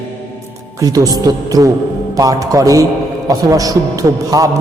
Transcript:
কৃতস্তোত্র পাঠ করে অথবা শুদ্ধ ভাব।